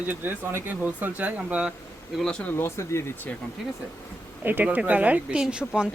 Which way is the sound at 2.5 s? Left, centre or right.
Left.